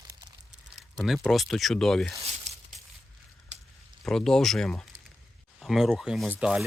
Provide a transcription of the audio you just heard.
Вони просто чудові. Продовжуємо. А ми рухаємось далі.